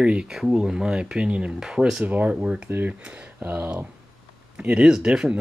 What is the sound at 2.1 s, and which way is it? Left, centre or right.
Speech, right.